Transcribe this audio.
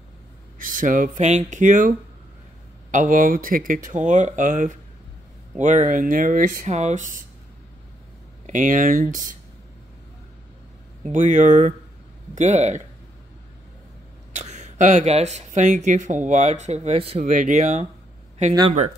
So thank you. I will take a tour of Larry and Larry's house, and we are good. Alright guys, thank you for watching this video. Hey, number.